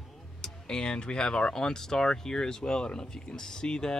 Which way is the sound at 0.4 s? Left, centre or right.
Left.